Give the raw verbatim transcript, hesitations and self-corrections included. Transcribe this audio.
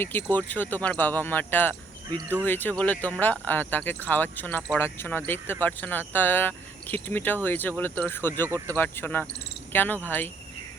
কি করছো? তোমার বাবা মাটা বৃদ্ধ হয়েছে বলে তোমরা তাকে খাওয়াচ্ছ না, পড়াচ্ছ না, দেখতে পারছো না, তারা খিটমিটা হয়েছে বলে তোমরা সহ্য করতে পারছো না। কেন ভাই?